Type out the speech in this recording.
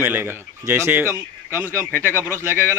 मिलेगा। जैसे कम से कम फेटे का ब्रश लगेगा।